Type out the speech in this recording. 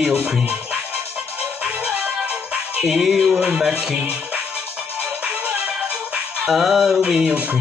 Your queen. You are my king. I'll be your queen.